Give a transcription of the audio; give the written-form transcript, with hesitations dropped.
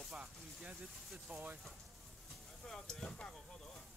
500，因为今日这粗的。最后一个150块就好啊。